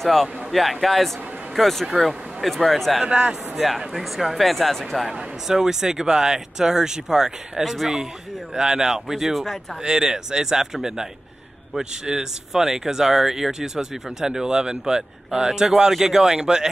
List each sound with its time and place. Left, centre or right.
0.0 s speech: centre
3.1 s speech: right
3.5 s speech: centre
5.5 s speech: centre
12.1 s speech: centre